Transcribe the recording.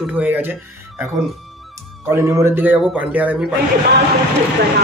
হয়ে গেছে। এখন কলোনি মোড়ের দিকে যাবো, পান্ডে আর আমি।